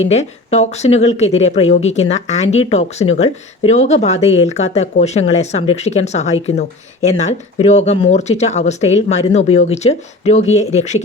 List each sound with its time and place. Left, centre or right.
0.1 s speech: left